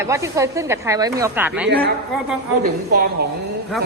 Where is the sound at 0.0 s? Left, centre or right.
Centre.